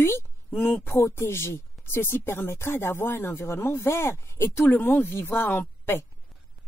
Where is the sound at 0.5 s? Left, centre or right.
Left.